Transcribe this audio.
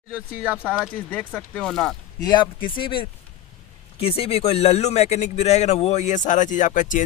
जो चीज़ आप सारा चीज़ देख सकते हो ना, ये आप किसी भी कोई लल्लू मैकेनिक भी रहेगा ना, वो ये सारा चीज़ आपका चेंज।